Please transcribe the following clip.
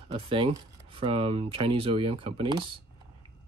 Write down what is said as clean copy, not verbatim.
A thing from Chinese OEM companies.